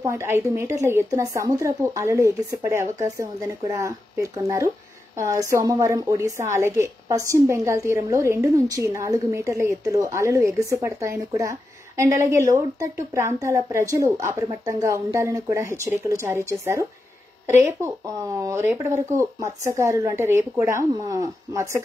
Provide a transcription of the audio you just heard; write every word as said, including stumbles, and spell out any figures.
Point ఐదు మీటర్ల ఎత్తున సముద్రపు అలలు ఎగిసిపడే అవకాశం ఉందని కూడా పేర్కొన్నారు. సోమవారం ఒడిశా అలాగే పశ్చిమ బెంగాల్ తీరంలో రెండు నుంచి నాలుగు మీటర్ల ఎత్తులో అలలు ఎగిసిపడతాయని కూడా, అండ్ అలాగే లోతట్టు ప్రాంతాల ప్రజలు అప్రమత్తంగా ఉండాలని కూడా హెచ్చరికలు జారీ చేశారు. రేపు రేపటి వరకు మత్స్యకారులు అంటే రేపు కూడా మత్స్య